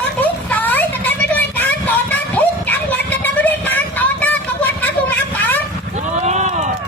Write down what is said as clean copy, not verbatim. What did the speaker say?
ทุกสายจะเต็มไปด้วยการต่อต้านทุกจังหวัดจะเต็มไปด้วยการต่อต้านจังหวัดสมุทรปราการ